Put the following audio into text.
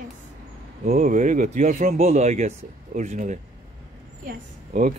Yes. Oh, very good. You are from Bolu, I guess, originally. Yes. Okay.